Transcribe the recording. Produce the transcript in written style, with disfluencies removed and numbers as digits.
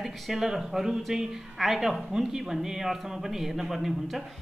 सेलरहरू चाहिँ आएका हुन् कि भन्ने अर्थमा पनि हेर्न पर्ने हुन्छ।